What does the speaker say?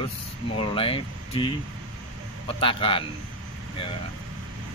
Mulai dipetakan ya.